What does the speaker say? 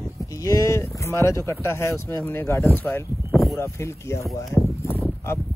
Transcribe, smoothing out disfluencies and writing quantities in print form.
ये हमारा जो कट्टा है उसमें हमने गार्डन सॉइल पूरा फिल किया हुआ है। अब।